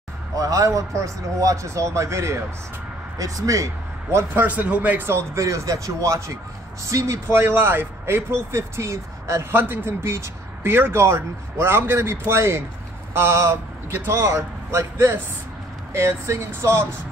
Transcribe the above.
Oh, hi, one person who watches all my videos. It's me, one person who makes all the videos that you're watching. See me play live April 15th at Huntington Beach Beer Garden, where I'm gonna be playing guitar like this and singing songs.